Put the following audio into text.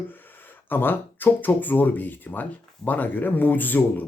Ama çok çok zor bir ihtimal. Bana göre mucize olur.